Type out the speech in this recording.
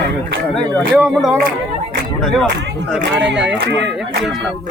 લેવા માંડો, હાલો. લેવા.